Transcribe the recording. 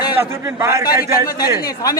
બહાર કાઢ્યા. સામે.